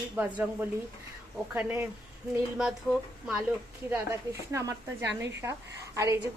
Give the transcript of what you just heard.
বজরংবলী, ওখানে নীলমাধব, মা লক্ষ্মী, রাধাকৃষ্ণ, আমার তো জানোই সব। আর এই যে।